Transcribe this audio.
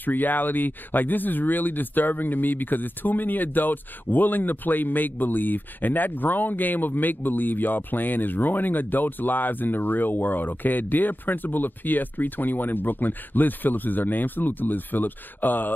Reality. Like, this is really disturbing to me because there's too many adults willing to play make-believe, and that grown game of make-believe y'all playing is ruining adults' lives in the real world, okay? Dear principal of PS 321 in Brooklyn, Liz Phillips is her name. Salute to Liz Phillips.